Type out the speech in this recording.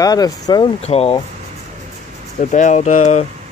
Got a phone call about